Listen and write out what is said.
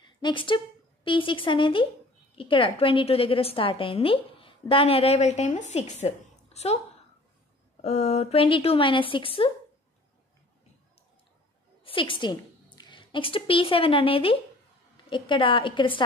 Next P6 అనేది ఇక్కడ 22 దగ్గర స్టార్ట్ అయింది, దాని arrival time 6. So 22 minus 6 16. Next P7 అనేది ఇక్కడ.